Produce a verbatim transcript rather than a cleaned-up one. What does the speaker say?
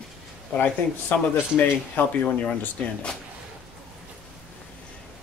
But I think some of this may help you in your understanding.